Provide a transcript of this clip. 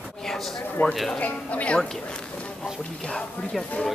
Yes, work it. Work it. What do you got? What do you got there?